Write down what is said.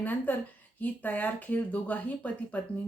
नंतर ही तयार खीर दोघाही पती पत्नी.